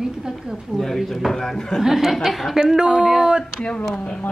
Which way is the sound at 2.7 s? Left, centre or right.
Centre.